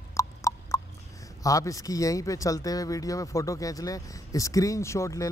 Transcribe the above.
आप इसकी यहीं पे चलते हुए वीडियो में फ़ोटो खींच लें, स्क्रीनशॉट ले।